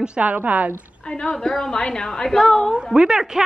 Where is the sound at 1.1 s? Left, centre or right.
Left.